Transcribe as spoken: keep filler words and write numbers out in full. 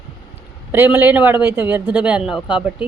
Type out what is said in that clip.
ప్రేమ లేని వాడవైతే వ్యర్థుడవే అన్నావు. కాబట్టి.